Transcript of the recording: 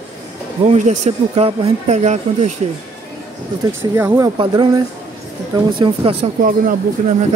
Vamos descer pro carro pra gente pegar a Contestei. Eu tenho que seguir a rua, é o padrão, né? Então vocês vão ficar só com água na boca na minha.